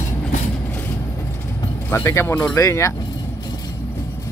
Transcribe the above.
Berarti kayak mundur deui nya.